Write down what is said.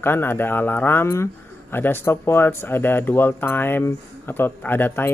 Ada alarm, ada stopwatch, ada dual time, atau ada